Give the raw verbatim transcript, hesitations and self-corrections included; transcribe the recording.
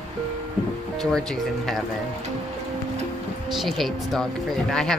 Georgie's in heaven. She hates dog food. I have.